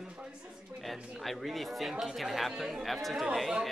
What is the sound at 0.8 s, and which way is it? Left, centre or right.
A man's voice, centre.